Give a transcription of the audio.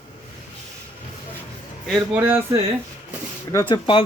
এরপরে আছে, এটা হচ্ছে।